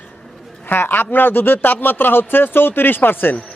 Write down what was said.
হ্যাঁ, আপনার দুধের তাপমাত্রা হচ্ছে 34%।